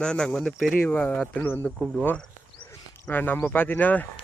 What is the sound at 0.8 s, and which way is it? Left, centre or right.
Speech, left.